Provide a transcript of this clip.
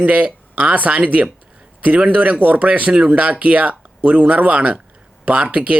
ആ സാന്നിധ്യം തിരുവനന്തപുരം കോർപ്പറേഷനിലുണ്ടാക്കിയ ഒരു ഉണർവാണ് പാർട്ടിക്ക്.